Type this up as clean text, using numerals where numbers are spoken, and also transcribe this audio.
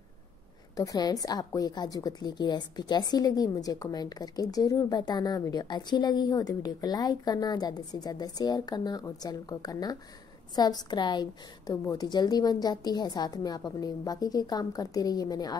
तो फ्रेंड्स, आपको ये काजू कतली की रेसिपी कैसी लगी मुझे कमेंट करके ज़रूर बताना। वीडियो अच्छी लगी हो तो वीडियो को लाइक करना, ज़्यादा से ज़्यादा शेयर करना और चैनल को करना सब्सक्राइब। तो बहुत ही जल्दी बन जाती है, साथ में आप अपने बाकी के काम करते रहिए। मैंने।